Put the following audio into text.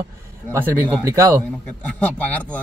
Va a ser bien complicado. Tenemos que pagar todavía.